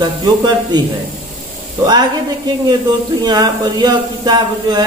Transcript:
क्यों करती है। तो आगे देखेंगे दोस्तों, यहाँ पर यह किताब जो है।